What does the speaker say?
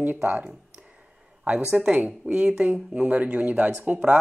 Unitário. Aí você tem o item, número de unidades compradas.